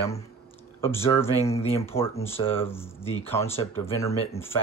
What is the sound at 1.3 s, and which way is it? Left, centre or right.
Speech, centre.